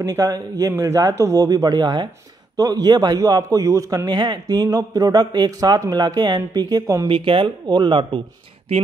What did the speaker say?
का ये मिल जाए तो वो भी बढ़िया है। तो ये भाइयों आपको यूज़ करने हैं तीनों प्रोडक्ट एक साथ मिला के, NPK, कॉम्बिकैल और लाटू, तीनों।